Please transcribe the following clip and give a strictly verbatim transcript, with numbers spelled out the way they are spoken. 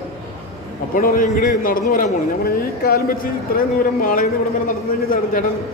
അപ്പോഴാണ് പറഞ്ഞു ഇങ്ങോട്ട് നടന്നു വരാൻ പോകണം. ഞാൻ പറഞ്ഞു ഈ കാലം വെച്ച് ഇത്രയും ദൂരം മാളയിൽ നിന്ന് ഇവിടം വരെ നടന്നു കഴിഞ്ഞാൽ ചേട്ടൻ ചേട്ടൻ.